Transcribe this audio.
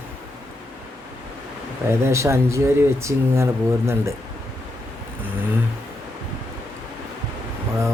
ഏകദേശം 5 വരി വെച്ച് ഇങ്ങനെ പോരുന്നുണ്ട്.